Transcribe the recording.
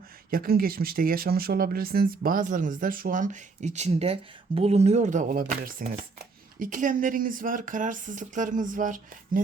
Yakın geçmişte yaşamış olabilirsiniz. Bazılarınız da şu an içinde bulunuyor da olabilirsiniz. İkilemleriniz var, kararsızlıklarınız var.